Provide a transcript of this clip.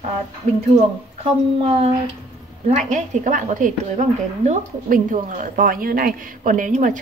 bình thường không lạnh ấy thì các bạn có thể tưới bằng cái nước bình thường ở vòi như thế này. Còn nếu như mà